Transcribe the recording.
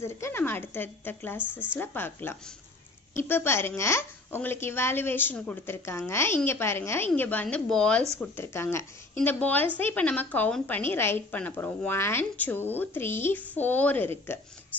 இருக்குது. நம்ம அடுத்தடுத்த கிளாஸஸில் பார்க்கலாம். இப்போ பாருங்க, உங்களுக்கு இவாலுவேஷன் கொடுத்துருக்காங்க. இங்கே பாருங்க, இங்கே வந்து பால்ஸ் கொடுத்துருக்காங்க. இந்த பால்ஸை இப்போ நம்ம கவுண்ட் பண்ணி ரைட் பண்ண போகிறோம். 1 2 3 4 இருக்குது.